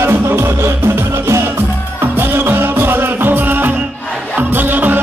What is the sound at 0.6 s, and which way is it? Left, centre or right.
Music, right.